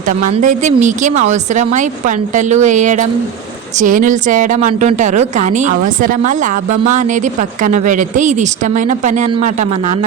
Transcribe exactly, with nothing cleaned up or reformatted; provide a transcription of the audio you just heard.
కొంతమంది అయితే మీకేం అవసరమై పంటలు వేయడం, చేనులు చేయడం అంటుంటారు. కానీ అవసరమా లాభమా అనేది పక్కన పెడితే ఇది ఇష్టమైన పని అన్నమాట మా నాన్న.